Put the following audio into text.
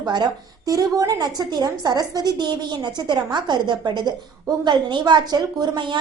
வரும். திருவோண நட்சத்திரம் சரஸ்வதி தேவியின் நட்சத்திரமா கருதப்படுது. உங்கள் நினைவாற்றல் கூர்மையா.